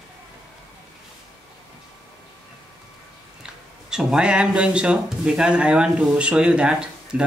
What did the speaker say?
So why I am doing so? Because I want to show you that the